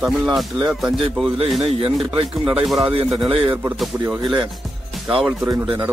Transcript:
தமிழ்நாட்டிலே தஞ்சை பகுதியிலே இனி என்றைக்கும் நடைபெறாது என்ற நிலையை ஏற்படுத்தக்கூடிய வகையிலே காவல்துறையினுடைய.